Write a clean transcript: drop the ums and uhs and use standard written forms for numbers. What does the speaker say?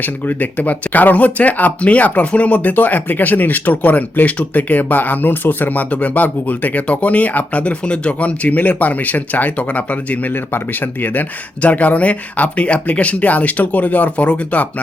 অ্যাপ্লিকেশনগুলি দেখতে পাচ্ছেন। কারণ হচ্ছে আপনি আপনার ফোনের মধ্যে তো অ্যাপ্লিকেশন ইনস্টল করেন প্লে স্টোর থেকে বা আননোন সোর্সের মাধ্যমে বা গুগল থেকে, তখনই আপনাদের ফোনে যখন জিমেলের পারমিশন চাই তখন আপনারা জিমেলের পারমিশন দিয়ে দেন, যার কারণে আপনি অ্যাপ্লিকেশনটি আনইনস্টল করে দেওয়ার পরও কিন্তু আপনার